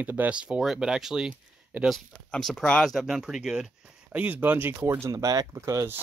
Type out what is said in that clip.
The best for it, but actually it does. I'm surprised I've done pretty good. I use bungee cords in the back because